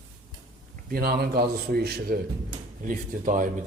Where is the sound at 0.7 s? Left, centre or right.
Right.